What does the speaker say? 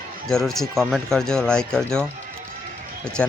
જરૂરથી કોમેન્ટ કરજો, લાઈક કરજો.